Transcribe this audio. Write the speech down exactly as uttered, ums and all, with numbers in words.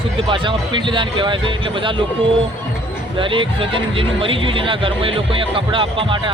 શુદ્ધ ભાષામાં પિંડદાન કહેવાય છે. એટલે બધા લોકો, દરેક સ્વજન જેનું મરી ગયું છે એના ઘરમાં, એ લોકો અહીંયા કપડાં આપવા માટે.